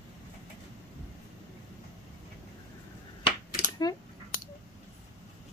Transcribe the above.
Okay.